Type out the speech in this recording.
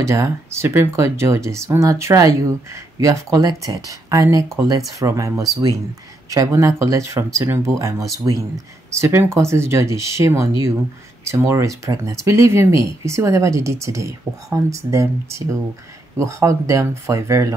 Supreme Court judges, una try you have collected. INEC collects from I must win. Tribunal collects from Tinubu, I must win. Supreme Court's judges, shame on you. Tomorrow is pregnant. Believe you me, you see whatever they did today, we'll hunt them for a very long.